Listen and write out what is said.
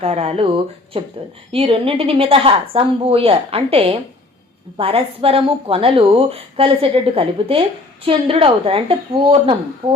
ఆకారాలు చెప్తుంది. ఈ రెండింటిని మితః సంభూయ అంటే పరస్పరము కొనలు కలిసేటట్టు కలిపితే చంద్రుడు అవుతాడు. అంటే పూర్ణం.